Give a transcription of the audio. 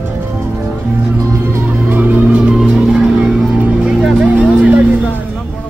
کی گل ہے، منہ سدھا کیتا۔